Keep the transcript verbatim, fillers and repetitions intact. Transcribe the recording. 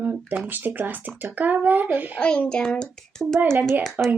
Demiştik lastik toka ve Oyuncak. Böyle bir oyun.